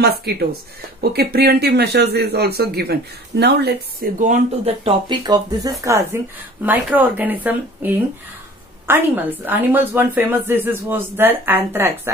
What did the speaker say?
Mosquitoes. Okay, preventive measures is also given. Now let's go on to the topic of disease causing microorganism in animals. Animals, one famous disease was the anthrax.